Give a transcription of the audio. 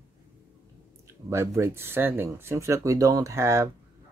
Vibrate setting. Seems like we don't have.